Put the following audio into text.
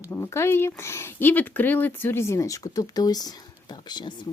Вимикаю її і відкрили цю резиночку. Тобто ось так, зараз.